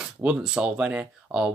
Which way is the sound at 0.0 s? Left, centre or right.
Centre.